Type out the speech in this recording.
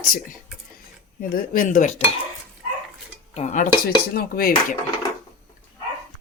ഇത് വെന്ത് വരട്ടെ കേട്ടോ. അടച്ച് വെച്ച് നമുക്ക് വേവിക്കാം.